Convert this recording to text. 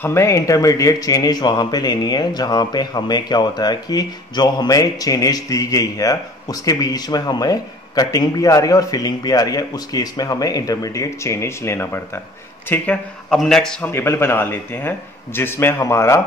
हमें intermediate chainage वहाँ पे लेनी है जहाँ पे हमें क्या होता है कि जो हमें चेनेज दी गई है उसके बीच में हमें कटिंग भी आ रही है और फिलिंग भी आ रही है, उस केस में हमें इंटरमीडिएट चेनेज लेना पड़ता है। ठीक है, अब नेक्स्ट हम टेबल बना लेते हैं जिसमें हमारा।